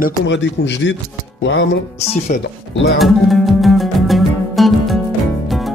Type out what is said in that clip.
لكم غادي يكون جديد وعامر استفاده. الله يعاونكم.